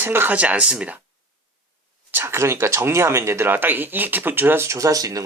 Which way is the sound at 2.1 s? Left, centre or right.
Right.